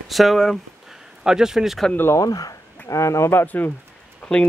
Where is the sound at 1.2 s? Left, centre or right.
Centre.